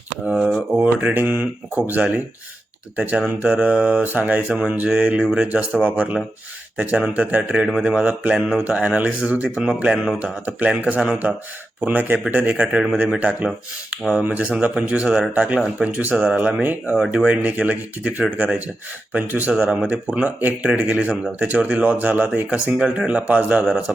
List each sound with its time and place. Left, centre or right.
0.3 s speech: centre
0.8 s speech: right
8.4 s speech: centre
8.6 s speech: centre